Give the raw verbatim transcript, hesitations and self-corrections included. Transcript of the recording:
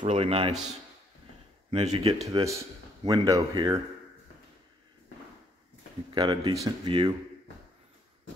Really nice. And as you get to this window here, you've got a decent view.